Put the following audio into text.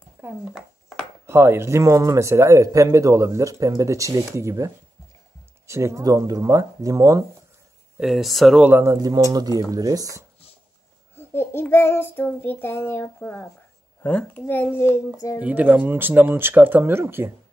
Pembe. Hayır, limonlu mesela. Evet, pembe de olabilir. Pembe de çilekli gibi. Çilekli dondurma. Limon, sarı olana limonlu diyebiliriz. Ben istiyorum bir tane yapmak. He? Ben de İyi de ben bunun içinden bunu çıkartamıyorum ki.